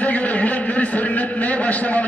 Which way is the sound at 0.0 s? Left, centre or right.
Left.